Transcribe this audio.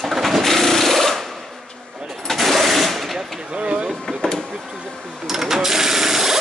Voilà. Faites gaffe les uns les autres, de pas être toujours plus de.